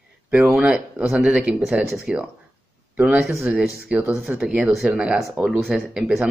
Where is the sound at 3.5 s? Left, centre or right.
Centre.